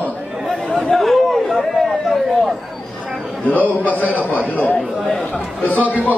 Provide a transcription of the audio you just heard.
De novo pra sair na foto, de novo. Pessoal aqui com a